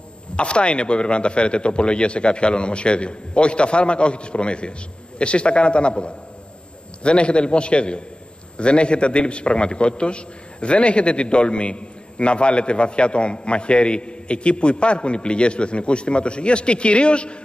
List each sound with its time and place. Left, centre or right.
0.4 s a man's voice: left